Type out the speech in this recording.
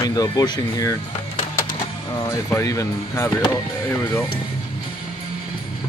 The bushing here, if I even have it. Oh, here we go.